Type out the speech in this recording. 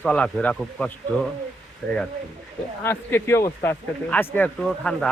চলাফেরা খুব কষ্ট, এই আর কি। তো আজকে কি অবস্থা আজকে? আজকে একটু ঠান্ডা।